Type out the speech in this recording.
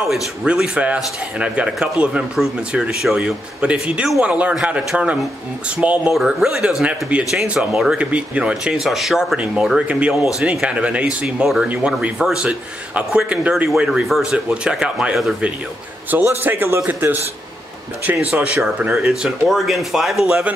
It's really fast, and I've got a couple of improvements here to show you. But if you do want to learn how to turn a small motor, it really doesn't have to be a chainsaw motor. It could be, you know, a chainsaw sharpening motor. It can be almost any kind of an AC motor, and you want to reverse it. A quick and dirty way to reverse it, well, check out my other video. So let's take a look at this chainsaw sharpener. It's an Oregon 511.